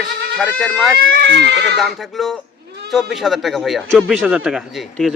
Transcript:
4.5 মাস, এটার দাম থাকলো 24,000 টাকা ভাইয়া। 24,000 টাকা। জি। ঠিক আছে।